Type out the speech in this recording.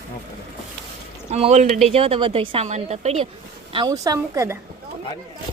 આમાં ઓલરેડી જવો તો બધો સામાન તો પડ્યો. આ ઉષા મૂકે દા.